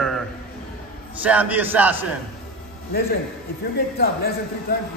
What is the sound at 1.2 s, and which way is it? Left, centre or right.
Speech, centre.